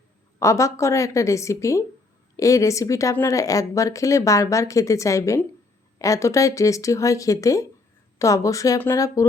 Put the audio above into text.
অবাক করা একটা রেসিপি। এই রেসিপিটা আপনারা একবার খেলে বারবার খেতে চাইবেন, এতটাই টেস্টি হয় খেতে। তো অবশ্যই আপনারা পুরো